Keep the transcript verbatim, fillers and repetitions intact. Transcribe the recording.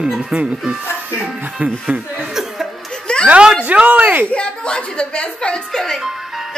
No, Julie! You have to watch it. The best part's coming.